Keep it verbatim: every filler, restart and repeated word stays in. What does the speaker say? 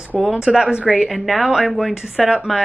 School. So that was great. And now I'm going to set up my